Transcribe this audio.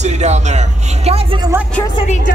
Down there. Guys, electricity.